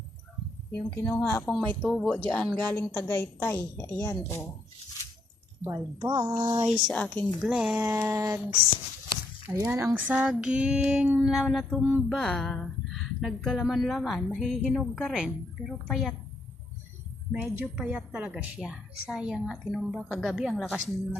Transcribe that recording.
Yung kinuha akong may tubo dyan galing Tagaytay. Ayan, oh. Bye-bye sa aking vlogs. Ayan ang saging na natumba. Nagkalaman-laman, mahihinog ka rin. Pero payat. Medyo payat talaga siya. Sayang nga tinumba kagabi. Ang lakas naman.